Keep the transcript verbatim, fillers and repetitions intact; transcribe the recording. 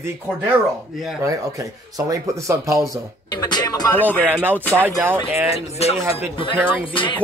The Cordero. Yeah. Right? Okay. So let me put this on pause though. Hello there. I'm outside now, and they have been preparing the.